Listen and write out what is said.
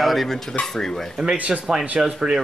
Not even to the freeway. It makes just playing shows pretty